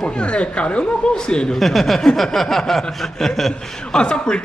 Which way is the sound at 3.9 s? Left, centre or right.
Left.